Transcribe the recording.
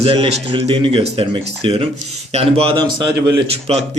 Özelleştirildiğini göstermek istiyorum. Yani bu adam sadece böyle çıplak.